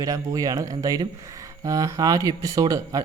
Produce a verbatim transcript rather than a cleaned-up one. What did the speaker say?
വരാൻ പോവുകയാണ്. എന്തായാലും ആ ഒരു എപ്പിസോഡ്.